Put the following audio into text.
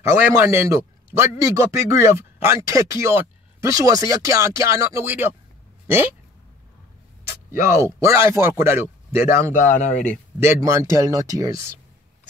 And what man then do? Go dig up your grave and take you out. For sure say you can't carry nothing with you. Eh? Yo, where I for could I do? Dead and gone already. Dead man tell no tears.